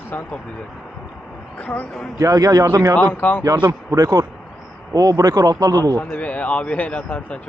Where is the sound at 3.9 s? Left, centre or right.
Right.